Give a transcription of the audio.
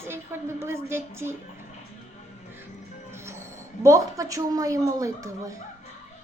Хоч би близ дяті. Бог почув мої молитви.